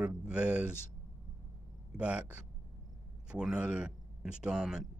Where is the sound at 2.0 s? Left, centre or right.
Centre.